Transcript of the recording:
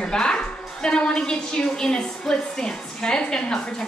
Your back. Then I want to get you in a split stance, okay? It's going to help protect